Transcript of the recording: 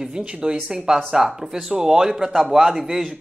22 sem passar? Professor, eu olho para a tabuada e vejo